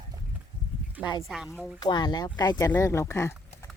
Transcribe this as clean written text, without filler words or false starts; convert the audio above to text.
บ่าย3 โมงกว่าแล้วใกล้จะเลิกแล้วค่ะ